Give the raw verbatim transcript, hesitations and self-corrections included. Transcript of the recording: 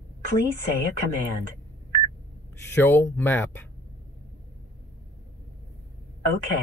Please say a command. Show map. Okay.